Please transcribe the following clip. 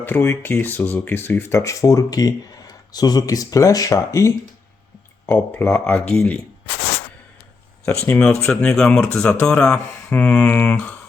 Trójki, Suzuki Swifta czwórki, Suzuki Splasha i Opla Agili. Zacznijmy od przedniego amortyzatora.